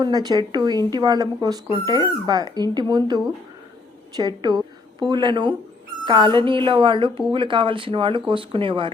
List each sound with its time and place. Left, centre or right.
0.0 s a woman's voice: centre